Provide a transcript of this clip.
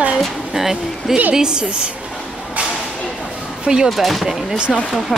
No, this is for your birthday. It's not for her.